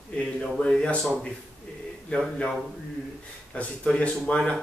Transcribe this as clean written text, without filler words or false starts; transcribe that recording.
La humanidad son las historias humanas.